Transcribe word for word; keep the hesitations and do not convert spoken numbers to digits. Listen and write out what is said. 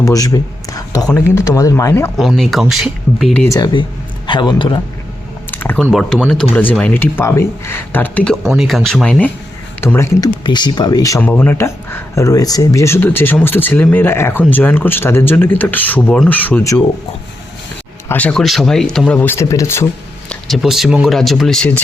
বসবে, তখনই কিন্তু তোমাদের মাইনে অনেক অংশে বেড়ে যাবে। হ্যাঁ বন্ধুরা, এখন বর্তমানে তোমরা যে মাইনেটি পাবে তার থেকে অনেকাংশ মাইনে তোমরা কিন্তু বেশি পাবে, এই সম্ভাবনাটা রয়েছে। বিশেষত যে সমস্ত ছেলেমেয়েরা এখন জয়েন করছো তাদের জন্য কিন্তু একটা সুবর্ণ সুযোগ। আশা করি সবাই তোমরা বুঝতে পেরেছো যে পশ্চিমবঙ্গ রাজ্য পুলিশের।